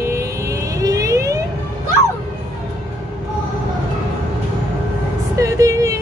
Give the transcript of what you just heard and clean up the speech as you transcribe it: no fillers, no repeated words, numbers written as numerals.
Go! Steady.